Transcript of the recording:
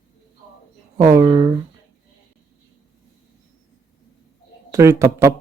헐. 뚜이 답답.